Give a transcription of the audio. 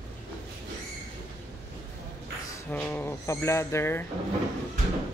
So, pa-bladder.